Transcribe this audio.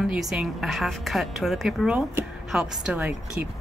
Using a half-cut toilet paper roll helps to like keep